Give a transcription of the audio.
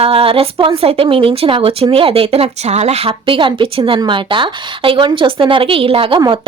Response అయితే మీ నుంచి నాకు వచ్చింది. అదైతే నాకు చాలా హ్యాపీగా అనిపించింది అనమాట. ఇగోండి చూస్తున్నారు ఇలాగా మొత్తం.